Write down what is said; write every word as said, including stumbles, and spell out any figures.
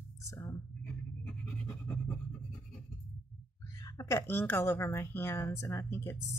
So I've got ink all over my hands, and I think it's